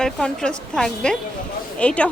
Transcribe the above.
Contrast থাকবে। এইটা।